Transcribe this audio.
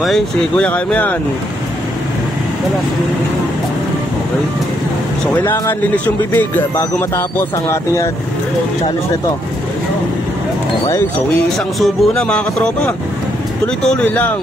Okay, sige kuya, kaya mo yan. Okay. So kailangan linis yung bibig bago matapos ang ating challenge nito. Okay, so isang subo na mga katropa. Tuloy-tuloy lang.